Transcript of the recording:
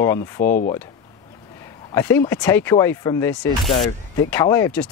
On the forward. I think my takeaway from this is, though, that Calais have just